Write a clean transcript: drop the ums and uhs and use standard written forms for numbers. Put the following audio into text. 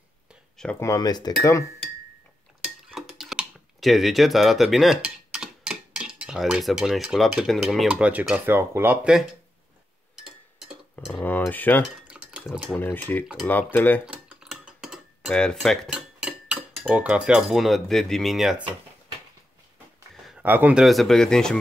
Și acum amestecăm. Ce ziceți? Arată bine? Haideți să punem și cu lapte, pentru că mie îmi place cafeaua cu lapte. Așa. Să punem și laptele. Perfect. O cafea bună de dimineață. Acum trebuie să pregătim și